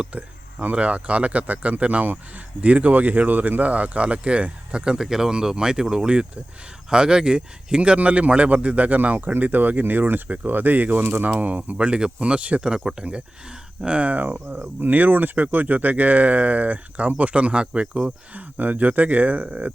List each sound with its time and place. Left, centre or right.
0.0 s speech: right